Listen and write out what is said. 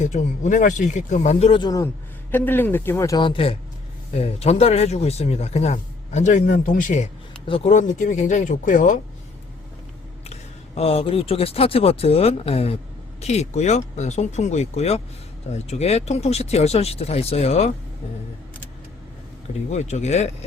좀 운행할 수 있게끔 만들어주는 핸들링 느낌을 저한테 전달을 해주고 있습니다. 그냥 앉아있는 동시에. 그래서 그런 느낌이 굉장히 좋고요. 그리고 이쪽에 스타트 버튼, 키 있고요. 송풍구 있고요. 자, 이쪽에 통풍 시트, 열선 시트 다 있어요. 그리고 이쪽에